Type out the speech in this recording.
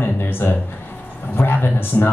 And there's a ravenous